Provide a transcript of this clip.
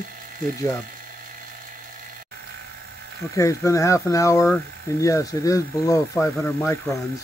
Good job. Okay, it's been a half an hour, and yes, it is below 500 microns.